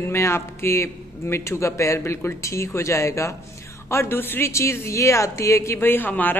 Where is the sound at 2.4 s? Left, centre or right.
Left.